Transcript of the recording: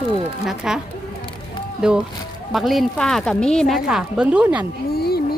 ถูกนะคะ ดูบักลินฟ้ากับมี่ไหมค่ะ เบิ่งดูนั่น มี